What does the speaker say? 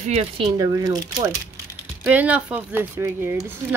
If you have seen the original toy. But enough of this right here. This is